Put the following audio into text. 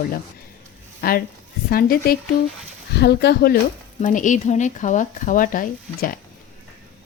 করলাম। আর সানডেতে একটু হালকা হলেও মানে এই ধরনের খাওয়াটাই যায়।